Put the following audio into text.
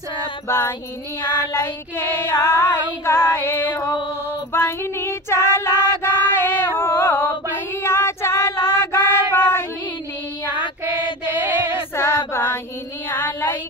बहिनिया लैके आई गए हो, बहिनी चला गए हो, भैया चला गए बहिनिया के देश, बहिनिया।